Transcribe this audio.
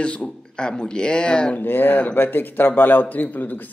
A mulher. A mulher vai ter que trabalhar o triplo do que.